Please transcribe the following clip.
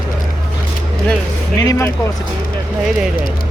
এটা minimum cost না, এটা।